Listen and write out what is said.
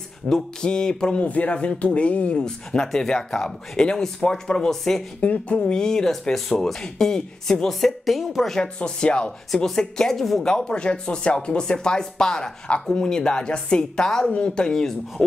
Do que promover aventureiros na TV a cabo. Ele é um esporte para você incluir as pessoas. E se você tem um projeto social, se você quer divulgar o projeto social que você faz para a comunidade aceitar o montanhismo.